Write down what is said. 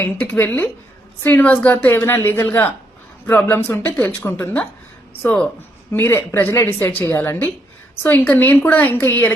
ఇంటికి వెళ్ళి శ్రీనివాస్ గారితో ఏమైనా లీగల్ గా ప్రాబ్లమ్స్ ఉంటే తేల్చుకుంటుందా? సో మీరే ప్రజలే డిసైడ్ చేయాలండి. సో ఇంకా నేను కూడా ఇంకా ఈ